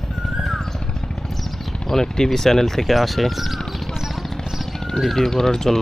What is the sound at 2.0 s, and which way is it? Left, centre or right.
Speech, left.